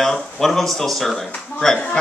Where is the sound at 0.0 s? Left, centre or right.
Centre.